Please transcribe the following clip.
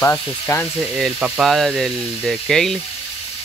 Paz descanse, el papá de Kaylee.